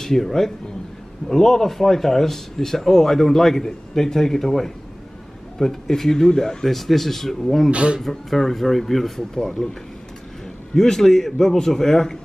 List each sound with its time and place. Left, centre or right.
0.0 s speech: centre
7.7 s speech: right
8.0 s speech: centre
9.3 s speech: centre
10.7 s speech: centre